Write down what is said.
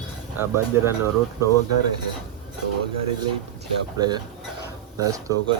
આ બાજરાનો રોટલો વઘારે છે, તો વઘારી લઈ પછી આપણે નાસ્તો કરી.